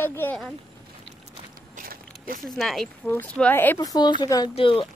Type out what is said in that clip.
Again. This is not April Fool's, but April Fool's we're gonna do.